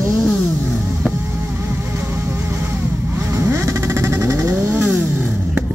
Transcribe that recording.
(no speech)